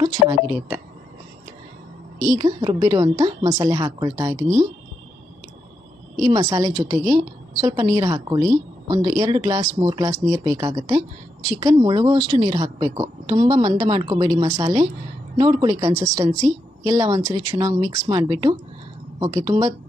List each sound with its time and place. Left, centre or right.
0.0 s a woman's voice: centre
2.1 s a woman's voice: centre
6.1 s a woman's voice: centre